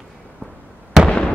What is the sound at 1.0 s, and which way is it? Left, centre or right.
Fireworks, left.